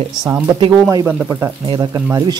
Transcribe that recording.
സാമ്പത്തികവുമായി ബന്ധപ്പെട്ട നേതാക്കന്മാർ.